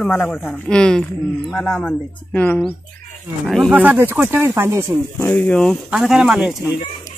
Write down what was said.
మళ్ళా కొడతాను. మళ్ళా మంది తెచ్చి ఇంకోసారి తెచ్చుకొచ్చినా ఇది పని చేసింది. అయ్యో, అందుకనే మళ్ళీ తెచ్చినాం.